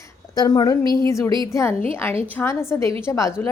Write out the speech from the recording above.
तर म्हणून मी ही जुडी इथे आणली आणि छान असं देवीच्या बाजूला.